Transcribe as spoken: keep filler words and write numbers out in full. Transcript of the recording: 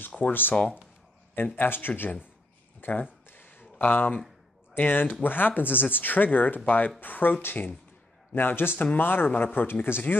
Cortisol and estrogen, okay? Um, and what happens is it's triggered by protein. Now, just a moderate amount of protein, because if you